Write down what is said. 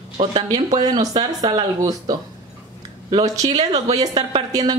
O también pueden usar sal al gusto. Los chiles los voy a estar partiendo en